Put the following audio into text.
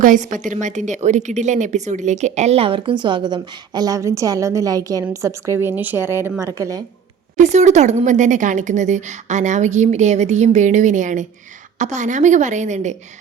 Guys, പത്തരമാറ്റിന്റെ ഒരു കിടിലൻ എപ്പിസോഡിലേക്ക് എല്ലാവർക്കും സ്വാഗതം. എല്ലാവരും ചാനലൊന്ന് ലൈക്ക് ചെയ്യാനും സബ്സ്ക്രൈബ് ചെയ്യാനും ഷെയർ ചെയ്യാനും മറക്കല്ലേ. എപ്പിസോഡ് തുടങ്ങുമ്പം തന്നെ കാണിക്കുന്നത് അനാമികയും രേവതിയും വേണുവിനെയാണ്. അപ്പോൾ അനാമിക പറയുന്നുണ്ട്,